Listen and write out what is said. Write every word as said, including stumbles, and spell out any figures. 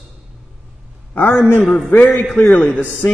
I remember very clearly the scene.